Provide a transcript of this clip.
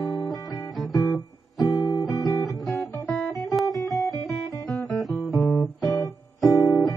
(no speech)